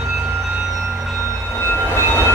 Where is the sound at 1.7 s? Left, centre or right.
Left.